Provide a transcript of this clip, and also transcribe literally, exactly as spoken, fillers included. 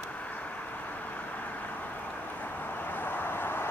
(no speech)